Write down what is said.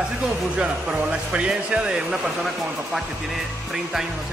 Así es como funciona, pero la experiencia de una persona como mi papá que tiene 30 años.